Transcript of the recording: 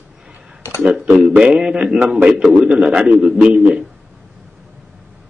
Là từ bé đó, 5-7 tuổi đó là đã đi vượt biên rồi.